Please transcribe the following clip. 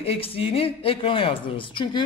Eksiğini ekrana yazdırırız. Çünkü